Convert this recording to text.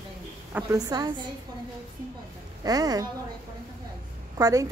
A plus size? 46, 48, 50. É. O valor é R$ 40.